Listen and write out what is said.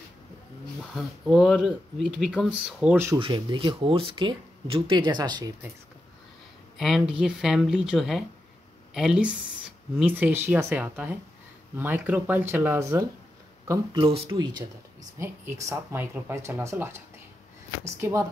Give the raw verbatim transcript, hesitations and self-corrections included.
और it becomes horse shoe shape. देखिए horse के जूते जैसा शेप है इसका। एंड ये फैमिली जो है एलिस मिसेशिया से आता है। Micropyle chalazal come close to each other, इसमें एक साथ माइक्रोपाइल चलाजल आ जाते हैं। इसके बाद।